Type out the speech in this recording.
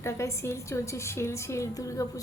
টাকায় সেল চলছে, sell sell Durga Puja.